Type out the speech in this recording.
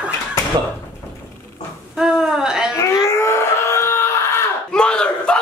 Oh,